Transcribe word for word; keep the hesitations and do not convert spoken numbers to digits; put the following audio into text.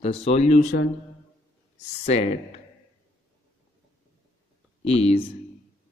The solution set is.